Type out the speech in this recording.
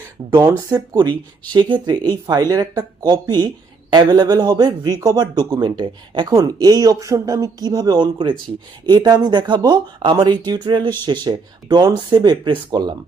Don't save করি, সেক্ষেত্রে এই ফাইলের একটা কপি অ্যাভেলেবেল হবে রিকভার ডকুমেন্টে। এখন এই অপশনটা আমি কিভাবে অন করেছি এটা আমি দেখাবো আমার এই টিউটোরিয়ালের শেষে। ডন্ট সেভে প্রেস করলাম।